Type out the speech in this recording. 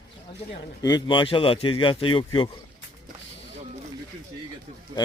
Ümit maşallah tezgahta yok yok. Bugün bütün şeyi getirdik.